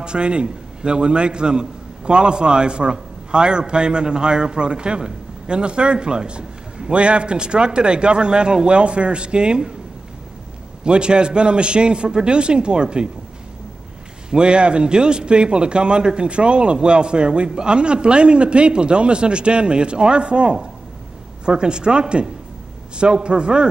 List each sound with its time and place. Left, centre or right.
0.0 s a man's voice: right
10.8 s a man's voice: right
14.3 s a man's voice: right